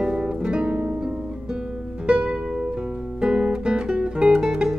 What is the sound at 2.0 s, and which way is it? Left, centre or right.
Music, centre.